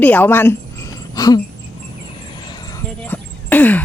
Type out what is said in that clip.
เดี๋ยวมัน